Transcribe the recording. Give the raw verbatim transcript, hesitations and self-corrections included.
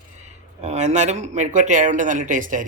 എന്നാലും മെഴുക്കുവരട്ടി ആയതുകൊണ്ട് നല്ല ടേസ്റ്റായിരിക്കും.